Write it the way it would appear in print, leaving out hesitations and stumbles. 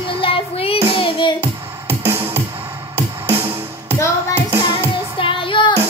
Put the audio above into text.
The life we live in. Nobody's trying to style your.